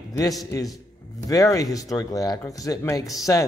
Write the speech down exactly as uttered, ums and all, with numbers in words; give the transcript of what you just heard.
This is very historically accurate because it makes sense.